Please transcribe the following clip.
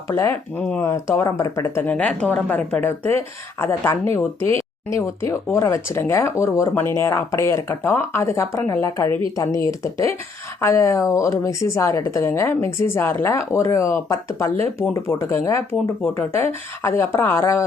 கப்பில் துவரம்பருப்பு எடுத்துக்கோங்க. துவரம்பருப்பு எடுத்து அதை தண்ணி ஊற்றி ஊற வச்சுடுங்க. ஒரு மணி நேரம் அப்படியே இருக்கட்டும். அதுக்கப்புறம் நல்லா கழுவி தண்ணி இருத்துட்டு அதை ஒரு மிக்சி ஜார் எடுத்துக்கோங்க. மிக்சி ஜாரில் ஒரு 10 பல் பூண்டு போட்டுக்கோங்க. பூண்டு போட்டுட்டு அதுக்கப்புறம் அரை